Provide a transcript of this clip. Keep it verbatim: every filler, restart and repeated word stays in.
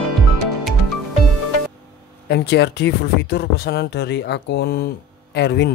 M C R D full fitur pesanan dari akun Erwin.